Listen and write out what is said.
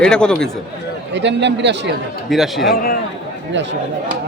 এটা কত কিনছে? এটা নিলাম 82,000। 82,000। 82,000।